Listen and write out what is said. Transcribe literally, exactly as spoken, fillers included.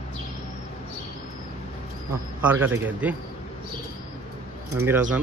Hah, karga da geldi. Ben birazdan.